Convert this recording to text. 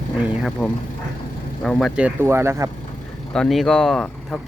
นี่ครับผม เรามาเจอตัวแล้วครับ ตอนนี้ก็เท่า